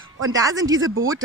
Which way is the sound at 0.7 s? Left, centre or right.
Right.